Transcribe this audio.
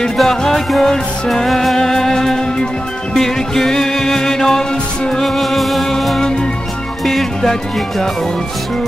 Daha görsem, bir gün olsun, bir dakika olsun.